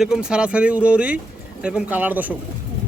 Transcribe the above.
এরকম সারাসারি উড়াউড়ি, এরকম কালার দর্শক।